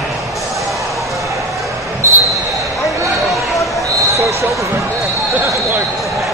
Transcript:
Sore shoulders right there.